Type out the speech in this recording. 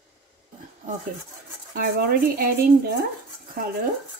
Okay, I've already added the color.